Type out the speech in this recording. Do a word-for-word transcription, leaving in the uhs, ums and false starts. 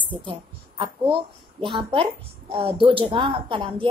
स्थित है। आपको यहाँ पर दो जगह का नाम दिया।